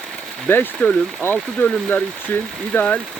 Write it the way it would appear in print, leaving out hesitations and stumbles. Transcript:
5 dönüm, 6 dönümler için ideal.